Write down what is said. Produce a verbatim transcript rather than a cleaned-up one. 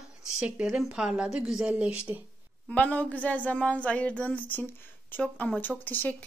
Çiçeklerim parladı, güzelleşti. Bana o güzel zamanınızı ayırdığınız için çok ama çok teşekkür.